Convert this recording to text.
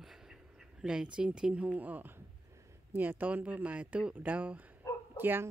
Laengz zingh Tin-Hungh orqc. Nyieqc dorn mbuo maaiz duqv ndau jangv.